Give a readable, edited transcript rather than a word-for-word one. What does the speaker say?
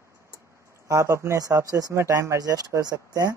आप अपने हिसाब से इसमें टाइम एडजस्ट कर सकते हैं।